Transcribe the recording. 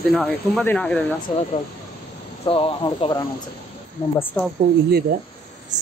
ತುಂಬ ದಿನ ಆಗಿದೆ ವಿಧಾನಸೌಧ ಹತ್ರ. ಸೊ ನೋಡ್ಕೊಬರೋಣ ಒಂದ್ಸಲ. ನಮ್ಮ ಬಸ್ ಸ್ಟಾಪು ಇಲ್ಲಿದೆ.